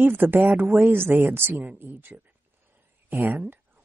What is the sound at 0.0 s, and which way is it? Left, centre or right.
Speech, right.